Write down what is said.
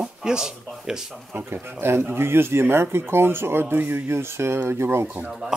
Yes, yes. Okay. And you use the American cones or do you use your own cone?